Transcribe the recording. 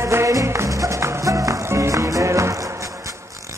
Venir. Y dímelo.